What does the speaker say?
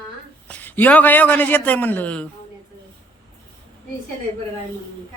योगानेच येतंय म्हणलं. टेन्शन आहे बरं नाही म्हणून.